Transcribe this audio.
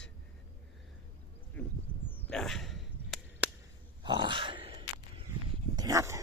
Entrenad.